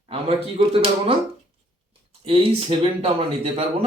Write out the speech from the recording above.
আমরা কি করতে পারবো না, এই 7টা আমরা নিতে পারবো না।